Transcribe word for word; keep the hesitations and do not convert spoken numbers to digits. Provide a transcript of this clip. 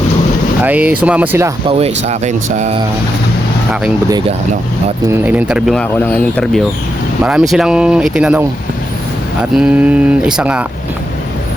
Ay sumama sila pauwi sa akin sa aking bodega, ano. At in-interview nga ako ng in-interview. Marami silang itinanong. At mm, isa nga.